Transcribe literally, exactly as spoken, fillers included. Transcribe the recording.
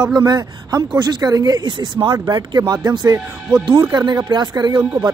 Problem है, हम कोशिश करेंगे इस स्मार्ट बेड के माध्यम से वो दूर करने का प्रयास करेंगे, उनको।